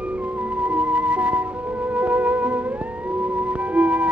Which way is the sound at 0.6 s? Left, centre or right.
Right.